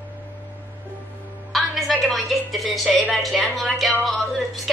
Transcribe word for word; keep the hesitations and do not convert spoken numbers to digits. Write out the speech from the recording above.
Agnes verkar vara en jättefin tjej, verkligen. Hon verkar ha huvudet på.